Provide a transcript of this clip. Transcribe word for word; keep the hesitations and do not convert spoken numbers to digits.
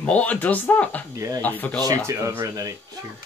Mortar does that? I Yeah, you forgot that happens. shoot it over and then it shoots.